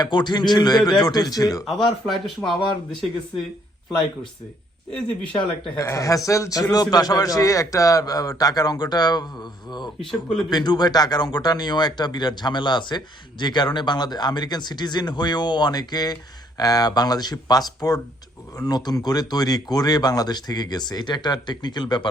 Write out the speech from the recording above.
কঠিন ছিল, একটু জটিল ছিল। আবার ফ্লাইটের সময় আবার দেশে গেছে, ফ্লাই করছে। এই যে বিশাল একটা হ্যাসেল ছিল, পাশাপাশি একটা টাকার অঙ্কটা হিসেব করলে পিন্টু ভাই টাকার অঙ্কটা নিয়েও একটা বিরাট ঝামেলা আছে, যে কারণে বাংলাদেশ আমেরিকান সিটিজেন হয়েও অনেকে বাংলাদেশি পাসপোর্ট নতুন করে তৈরি করে বাংলাদেশ থেকে গেছে। এটা একটা টেকনিক্যাল ব্যাপার।